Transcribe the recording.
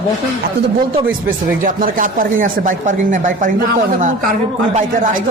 আপনি তো বলতে হবে স্পেসিফিক যে আপনার কার পার্কিং আছে, বাইক পার্কিং নেই, বাইক পার্কিং করতে হবে না, কোনো বাইকের রাস্তা।